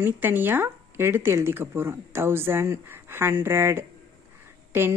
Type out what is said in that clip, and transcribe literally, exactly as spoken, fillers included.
தனித்தனியாக எடுத்து எழுதிக்க போகிறோம். Thousand, hundred, ten.